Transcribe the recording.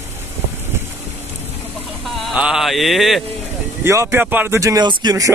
Aê! E ó a piapara do Dinelski no chão.